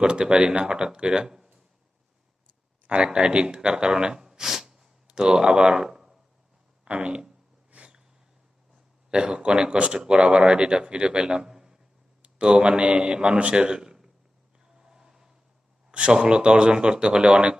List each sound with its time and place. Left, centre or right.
0.0 s speech: centre
2.8 s speech: centre
6.8 s speech: right
7.7 s a sound: right
9.0 s a man's voice: centre
14.6 s a sound: centre
15.9 s speech: right